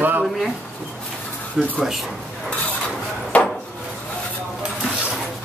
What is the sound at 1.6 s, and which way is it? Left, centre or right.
Speech, centre.